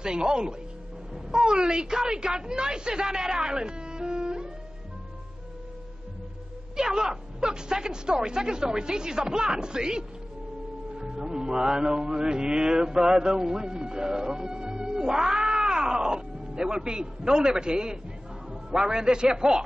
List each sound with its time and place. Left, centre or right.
0.0 s a woman's voice: centre
6.8 s a woman's voice: centre
11.0 s music: centre
18.5 s a man's voice: centre